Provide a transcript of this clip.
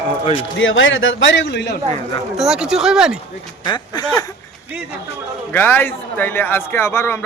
ওই। দিয়ে বাইরে বাইরে গুলো লইলাম। দাদা, কিছু কইবা নি? হ্যাঁ গাইজ, তাইলে আজকে আবারও আমরা।